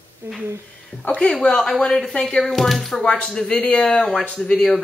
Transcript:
Mm-hmm. Okay, well, I wanted to thank everyone for watching the video and watching the video.